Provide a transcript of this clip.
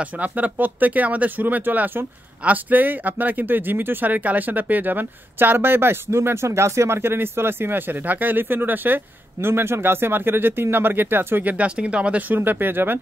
আসুন, আপনারা প্রত্যেকে আমাদের শোরুমে চলে আসুন। আসলেই আপনারা কিন্তু এই জিমিচু শাড়ির কালেকশনটা পেয়ে যাবেন। 4/22 নূর ম্যানশন গাউসিয়া মার্কেটের নিচতলা সিমিয়া শাড়ি, ঢাকা এলিফেন্ট রোড আসে নূর ম্যানশন গাউসিয়া মার্কেটের যে 3 নাম্বার গেটটা আছে, ওই গেটে আসলে কিন্তু আমাদের শোরুমটা পেয়ে যাবেন।